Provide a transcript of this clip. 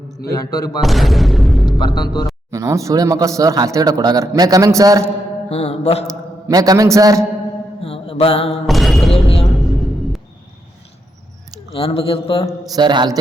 ನೀವು 8:30 ಬಾ, ಬರ್ತಾನ ತೋರ. ಇನ್ನೊಂದು ಸುಳೆ ಮಕ್ಕಳು sir hall ticket ಕೊಡಾಗಾರ. May coming sir? ಹಾಂ, ಬಾ. May coming sir? ಹಾಂ, ಬಾ. ಕರಿಯೋ ನೀ. ಏನು ಬೇಕಪ್ಪ? ಸರ್, ಹಾಲ್.